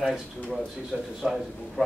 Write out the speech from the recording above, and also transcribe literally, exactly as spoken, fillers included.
Nice to uh, see such a sizable crowd.